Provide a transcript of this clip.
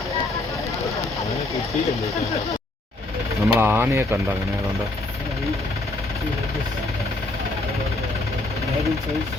അങ്ങനെ കിട്ടിയിട്ടുണ്ട് കേട്ടോ. നമ്മൾ ആനയെ കണ്ട അങ്ങനെ അതുകൊണ്ട്. See, like this. Size.